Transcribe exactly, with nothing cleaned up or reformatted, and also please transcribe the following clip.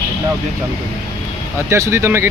એટલે આ અભિયાન ચાલુ કર્યું છે. અત્યાર સુધી તમે.